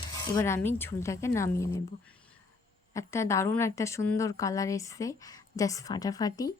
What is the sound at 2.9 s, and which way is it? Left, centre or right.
A woman's voice, centre.